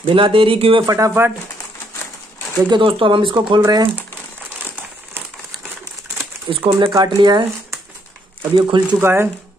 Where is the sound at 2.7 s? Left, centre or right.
Right.